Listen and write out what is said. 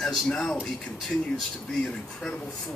As now he continues to be an incredible force.